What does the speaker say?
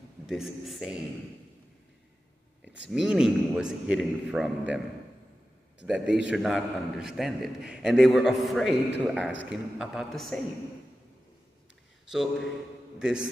this saying. Its meaning was hidden from them, so that they should not understand it. And they were afraid to ask him about the saying. So this